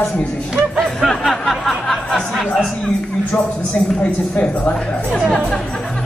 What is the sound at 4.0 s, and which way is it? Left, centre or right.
Speech, left.